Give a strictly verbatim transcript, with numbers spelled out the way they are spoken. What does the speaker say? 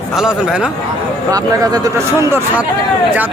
ভালো আছেন ভাই না? তো আপনার কাছে দুটো সুন্দর সাত জাত।